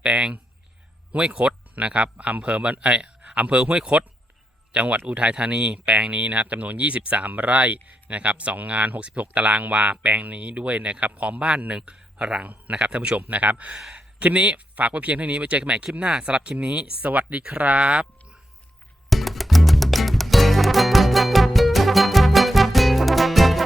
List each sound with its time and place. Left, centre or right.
0.0 s speech: centre
13.7 s speech: centre
14.2 s speech: right
19.1 s music: centre